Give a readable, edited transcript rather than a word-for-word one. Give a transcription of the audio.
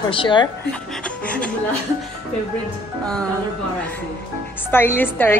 For sure. Favorite color bar ase. Stylist.